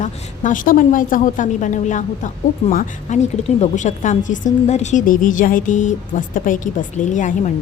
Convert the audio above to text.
नाश्ता बनवायचा होता, मी बनवला होता उपमा. आणि इकडे तुम्ही बघू शकता, आमची सुंदरशी देवी जी आहे ती मस्तपैकी बसलेली आहे.